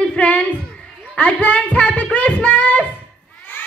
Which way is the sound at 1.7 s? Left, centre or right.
Left.